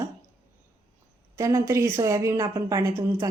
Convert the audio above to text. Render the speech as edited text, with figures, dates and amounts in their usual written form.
त्यानंतर ही सोयाबीन आपण पाण्यातून.